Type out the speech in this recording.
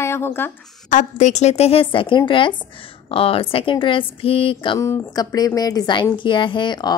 आया होगा। अब देख लेते हैं सेकंड ड्रेस, और सेकंड ड्रेस भी कम कपड़े में डिज़ाइन किया है।